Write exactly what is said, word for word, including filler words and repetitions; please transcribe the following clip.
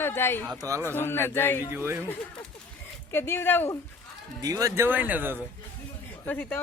જાય. હા તો હાલો સોમનાથ જાય, બીજું હોય હું. કે દીવ જાવું? દિવસ જવાય ને તો તો. પછી.